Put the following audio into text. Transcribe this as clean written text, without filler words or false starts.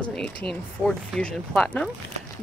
2018 Ford Fusion Platinum.